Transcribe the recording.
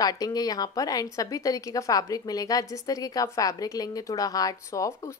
Starting है यहाँ पर एंड सभी तरीके का फैब्रिक मिलेगा। जिस तरीके का आप फैब्रिक लेंगे, थोड़ा हार्ड सॉफ्ट, उस